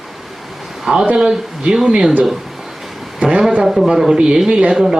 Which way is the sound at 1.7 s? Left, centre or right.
Centre.